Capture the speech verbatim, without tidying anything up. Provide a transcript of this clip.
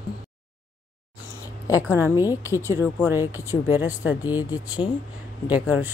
এখন আমি খিচুড়ির উপরে কিছু বেরেস্তা দিয়ে দিচ্ছি ডেকোরেশন।